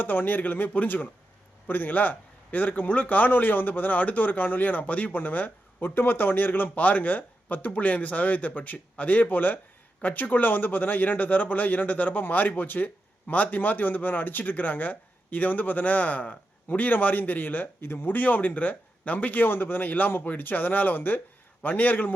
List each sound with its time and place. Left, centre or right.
0.0 s speech: left